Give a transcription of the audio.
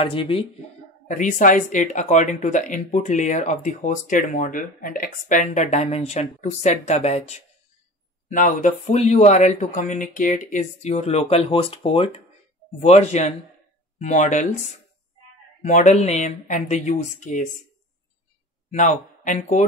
RGB, resize it according to the input layer of the hosted model and expand the dimension to set the batch. Now the full URL to communicate is your localhost port, version, models, model name and the use case. Now encode.